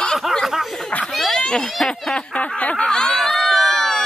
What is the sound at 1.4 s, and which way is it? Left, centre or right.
Speech, centre.